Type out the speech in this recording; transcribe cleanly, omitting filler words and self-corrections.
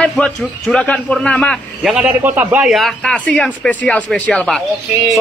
Buat Juragan Purnama yang ada di Kota Bayah, kasih yang spesial-spesial, Pak. Oke.